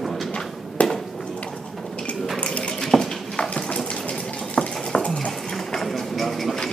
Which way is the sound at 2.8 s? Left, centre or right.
Centre.